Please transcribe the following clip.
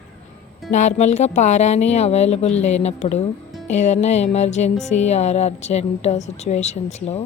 నార్మల్గా పారాణి అవైలబుల్ లేనప్పుడు ఏదైనా emergency are urgent సిచ్యువేషన్స్లో.